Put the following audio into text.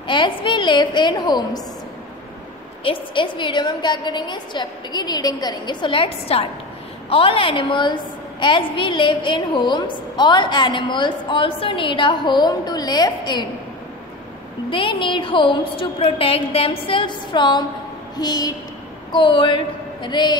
As we live in homes, इस video में हम क्या करेंगे, इस chapter की reading करेंगे। So let's start. All animals, as we live in homes, all animals also need a home to live in. They need homes to protect themselves from heat, cold, rain.